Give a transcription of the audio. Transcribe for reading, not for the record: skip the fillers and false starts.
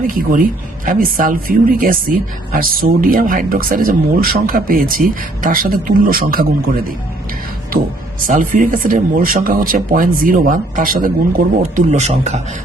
আমি কি করি, আমি সালফিউরিক অ্যাসিড আর সোডিয়াম হাইড্রোক্সাইডের যে মোল সংখ্যা পেয়েছি তার সাথে তুল্য সংখ্যা গুণ করে দিই। তো সালফিউরিক অ্যাসিডের মোল সংখ্যা হচ্ছে 0.01, তার সাথে গুণ করব ওর তুল্য সংখ্যা।